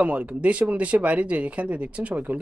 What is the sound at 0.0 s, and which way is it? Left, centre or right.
Speech, right.